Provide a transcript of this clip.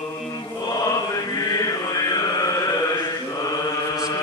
Doamne miluiește!